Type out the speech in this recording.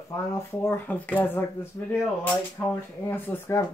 Final four. Hope you guys like this video. Like, comment, and subscribe.